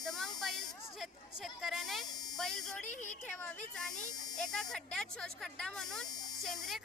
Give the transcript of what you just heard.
तर मग शेतकऱ्याने बैलजोडी ही ठेवावीच आणि एका खड्ड्यात शोषखड्डा म्हणून सेंद्रिय.